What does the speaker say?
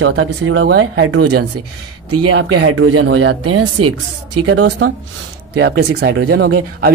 चौथा किससे जुड़ा हुआ है, हाइड्रोजन से। तो ये आपके हाइड्रोजन हो जाते हैं 6। ठीक है दोस्तों, तो ये आपके 6 हाइड्रोजन हो गए। अब।